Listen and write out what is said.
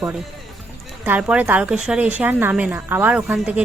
করে। তারপরে তারকেশ্বরে এসে আর নামে না, আবার ওখান থেকে।